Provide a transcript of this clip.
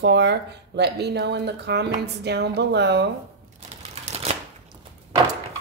Far, let me know in the comments down below.